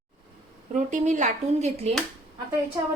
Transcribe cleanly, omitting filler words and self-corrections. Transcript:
रोटी मी लाटून घेतली आहे. आता याच्यावर.